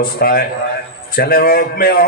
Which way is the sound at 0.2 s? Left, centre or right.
Left.